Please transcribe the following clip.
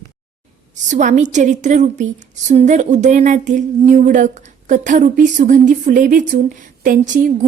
स्वामी चरित्ररूपी सुंदर उदयनातील निवडक कथारूपी सुगंधी फुले वेचून त्यांची.